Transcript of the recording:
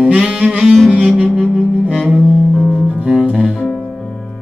(no speech)